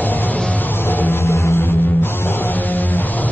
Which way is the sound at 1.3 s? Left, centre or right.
Left.